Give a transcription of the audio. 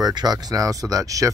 Our trucks now, so that shift.